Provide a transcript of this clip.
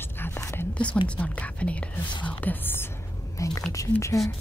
Just add that in. This one's non-caffeinated as well. This mango ginger.